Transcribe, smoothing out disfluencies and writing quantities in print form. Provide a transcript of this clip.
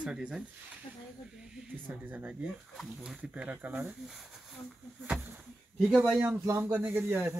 तीसरा डिज़ाइन आ गया, बहुत ही प्यारा कलर है। ठीक है भाई, हम सलाम करने के लिए आए थे।